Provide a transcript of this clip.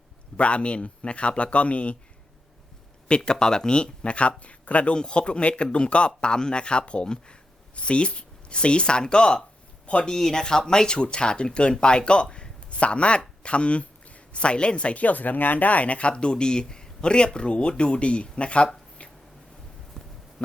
บราเมนนะครับ แล้วก็มี ปิดกระเป๋าแบบนี้นะครับ กระดุมครบทุกเม็ดกระดุมก็ปั๊มนะครับผม สีสันก็พอดีนะครับ ไม่ฉูดฉาดจนเกินไปก็สามารถทำ ใส่เล่นใส่เที่ยวใส่ทำงานได้นะครับ ดูดีเรียบหรูดูดีนะครับ